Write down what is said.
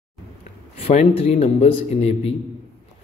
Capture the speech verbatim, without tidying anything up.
Find three numbers in A P.